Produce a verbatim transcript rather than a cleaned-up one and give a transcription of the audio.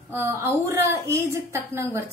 ಅವರ ಏಜ್ ತಕ್ಕನಂಗ್.